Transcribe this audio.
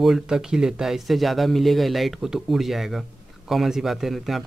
Volt तक ही लेता है, इससे ज़्यादा मिलेगा लाइट को तो उड़ जाएगा, कॉमन सी बात है। नहीं तो आप।